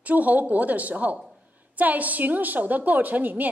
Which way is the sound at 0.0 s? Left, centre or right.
Right.